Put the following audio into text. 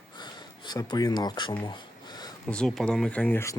Все по-інакшому. З опадами, звісно.